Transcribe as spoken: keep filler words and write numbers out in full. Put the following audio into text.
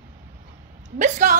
Bisco.